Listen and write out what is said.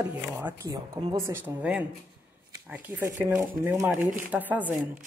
Ó, aqui, ó, como vocês estão vendo, aqui foi porque meu marido que tá fazendo.